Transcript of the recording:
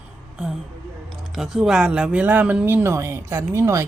ก็คือว่าล่ะเวลามันมีน้อย การมีน้อย